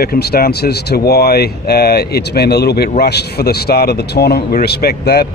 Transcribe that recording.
Circumstances to why it's been a little bit rushed for the start of the tournament. We respect that.